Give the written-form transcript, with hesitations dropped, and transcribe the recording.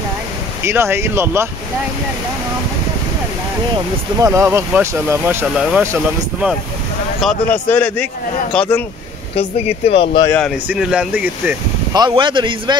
İlahe illallah. La ilahe illallah Muhammed Resulullah. Ya Müslüman ha, bak maşallah maşallah maşallah Müslüman. Kadına söyledik. Kadın kızdı gitti vallahi yani. Sinirlendi gitti. How weather is very